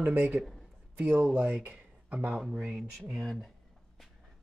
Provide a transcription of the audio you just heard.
To make it feel like a mountain range, and